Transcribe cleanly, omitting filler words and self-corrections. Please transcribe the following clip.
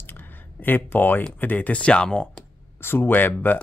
E poi, vedete, siamo sul web.